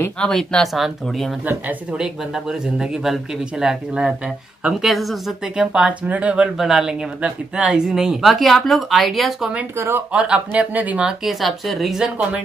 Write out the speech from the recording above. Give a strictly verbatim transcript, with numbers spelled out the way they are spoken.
हाँ भाई इतना आसान थोड़ी है, मतलब ऐसे थोड़ी एक बंदा पूरी जिंदगी बल्ब के पीछे लगा के चला जाता है। हम कैसे सोच सकते हैं कि हम पांच मिनट में बल्ब बना लेंगे, मतलब इतना इजी नहीं है। बाकी आप लोग आइडियाज कमेंट करो और अपने अपने दिमाग के हिसाब से रीजन कमेंट।